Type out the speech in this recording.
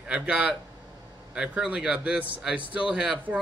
I've currently got this. I still have